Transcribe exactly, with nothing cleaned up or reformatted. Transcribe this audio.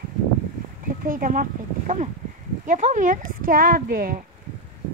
Tepeyi de mahvettik ama yapamıyoruz ki abi.